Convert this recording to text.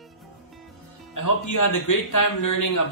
I hope you had a great time learning about